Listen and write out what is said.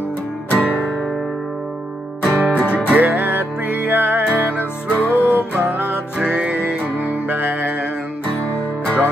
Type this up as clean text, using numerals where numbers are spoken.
Did you get behind a slow marching band?